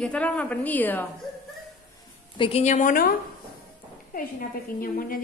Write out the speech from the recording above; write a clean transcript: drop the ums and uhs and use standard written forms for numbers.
Que está el horno prendido. Pequeña mono. Es una pequeña mona.